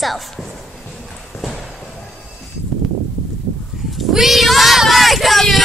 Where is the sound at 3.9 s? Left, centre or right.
Centre.